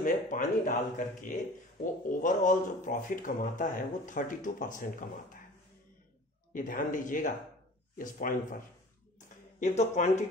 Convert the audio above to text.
में पानी डाल करके वो ओवरऑल जो प्रॉफिट कमाता है वो 32% कमाता है। ये ध्यान दीजिएगा इस पॉइंट पर। If the quantity